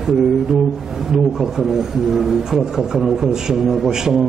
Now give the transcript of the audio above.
Doğu Kalkanı, Fırat Kalkanı operasyonuna başlamamız.